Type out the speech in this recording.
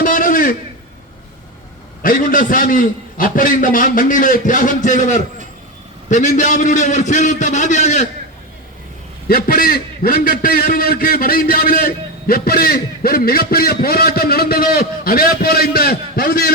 வைகுண்டசாமி அப்படி இந்த மண்ணிலே தியாகம் செய்தவர். தென்னிந்தியாவினுடைய ஒரு சீர்திருத்தவாதியாக எப்படி உடன்கட்டை ஏறுவதற்கு வட இந்தியாவிலே எப்படி ஒரு மிகப்பெரிய போராட்டம் நடந்ததோ அதே போல இந்த பகுதியில்.